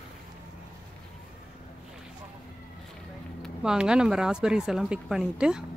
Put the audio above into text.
வாங்க நம்ம ராஸ்பெரிஸ் எல்லாம் பிக் பண்ணிவிட்டு.